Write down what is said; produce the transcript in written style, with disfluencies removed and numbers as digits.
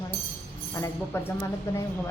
મળે. અને આજ બપોર જમવા નથી બનાવ્યું.